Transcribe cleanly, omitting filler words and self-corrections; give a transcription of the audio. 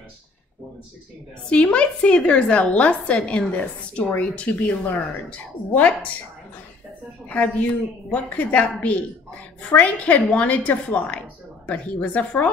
So you might say there's a lesson in this story to be learned. What could that be? Frank had wanted to fly, but he was a frog.